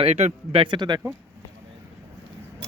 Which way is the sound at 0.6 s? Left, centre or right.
Right.